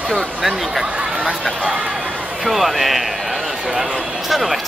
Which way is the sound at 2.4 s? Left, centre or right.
Centre.